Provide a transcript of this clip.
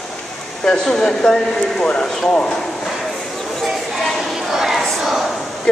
Jesús está en mi corazón.